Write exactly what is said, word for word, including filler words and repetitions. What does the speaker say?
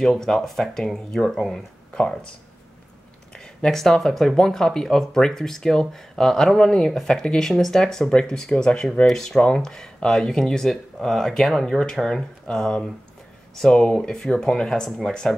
Without affecting your own cards. Next off, I play one copy of Breakthrough Skill. Uh, I don't run any effect negation in this deck, so Breakthrough Skill is actually very strong. Uh, you can use it uh, again on your turn. Um, so if your opponent has something like Cyber